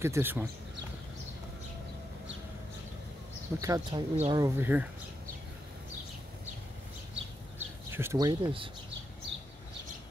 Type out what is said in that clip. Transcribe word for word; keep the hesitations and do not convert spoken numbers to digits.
Look at this one. Look how tight we are over here. It's just the way it is.